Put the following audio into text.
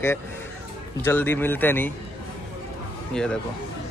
के जल्दी मिलते नहीं। ये देखो।